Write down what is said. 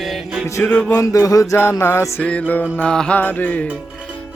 নিঠুর বন্ধু জানা ছিল না রে।